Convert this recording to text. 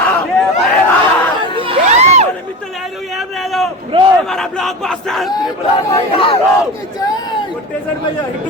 లేదు, ఏం లేదు. Block buster. కొట్టేశాడు భయ్యా.